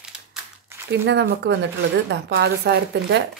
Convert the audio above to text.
പിന്നെ നമുക്ക് വന്നിട്ടുള്ളത് പാദസാരത്തിന്റെ.